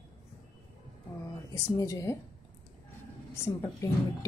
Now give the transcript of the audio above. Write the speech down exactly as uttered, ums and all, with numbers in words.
और इसमें जो है सिंपल प्लेन मिट्टी।